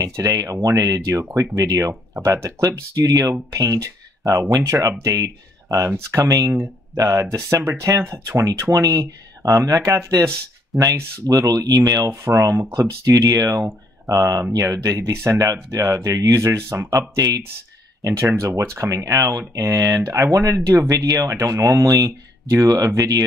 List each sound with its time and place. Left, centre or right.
0.0 s speech: right
1.3 s speech: right
10.7 s speech: centre
11.2 s speech: right
12.3 s speech: right
12.7 s speech: right
17.1 s speech: right
18.0 s speech: right
20.9 s speech: right
21.3 s speech: right